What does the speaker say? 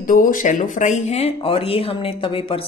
2 shallow fry हैं और ये हमने तवे पर।